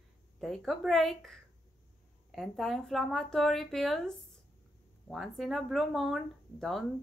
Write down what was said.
Take a break. Anti-inflammatory pills once in a blue moon. Don't